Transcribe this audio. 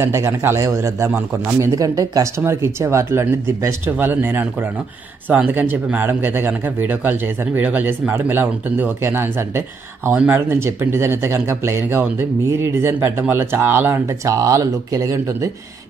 అంటే కనుక అలాగే వదిలేద్దాం అనుకున్నాం. ఎందుకంటే కస్టమర్కి ఇచ్చే వాటిలో అన్ని the best ఇవ్వాలని నేను అనుకున్నాను. సో అందుకని చెప్పి మేడంకి అయితే కనుక వీడియో కాల్ చేశాను. వీడియో కాల్ చేసి మేడం ఇలా ఉంటుంది ఓకేనా అని అంటే, అవును మేడం నేను చెప్పిన డిజైన్ అయితే కనుక ప్లెయిన్గా ఉంది, మీరు ఈ డిజైన్ పెట్టడం వల్ల చాలా అంటే చాలా లుక్ ఎలిగెంట్ ఉంది.